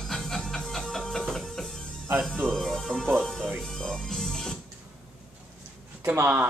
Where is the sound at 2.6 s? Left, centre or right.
Centre.